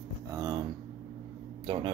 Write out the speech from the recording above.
Don't know.